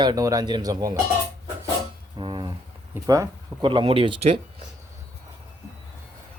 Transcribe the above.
ஒரு 5 நிமிஷம் போங்க. இப்போ குக்கரில் மூடி வச்சுட்டு.